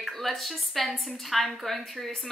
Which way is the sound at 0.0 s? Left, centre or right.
Centre.